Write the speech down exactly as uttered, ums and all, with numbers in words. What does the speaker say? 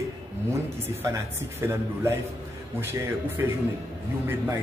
Moun ki se fanatik Fernando Life, monchè, ou fè jounen. You made my.